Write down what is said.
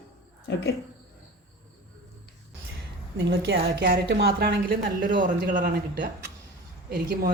Okay, നിങ്ങൾ carrot മാത്രമാണെങ്കിൽ നല്ലൊരു ഓറഞ്ച് കളറാണ് കിട്ടുക. എനിക്ക്.